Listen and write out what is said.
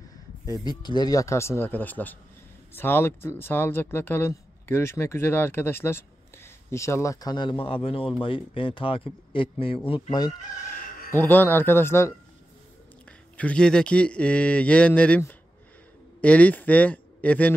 Bitkileri yakarsınız arkadaşlar. Sağlıcakla kalın. Görüşmek üzere arkadaşlar. İnşallah kanalıma abone olmayı, beni takip etmeyi unutmayın. Buradan arkadaşlar Türkiye'deki yeğenlerim Elif ve Efe.